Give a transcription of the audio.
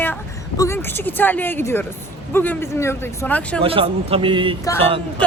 Bugün Küçük İtalya'ya gidiyoruz. Bugün bizim New York'taki son akşamımız. Lasciatemi. Canta.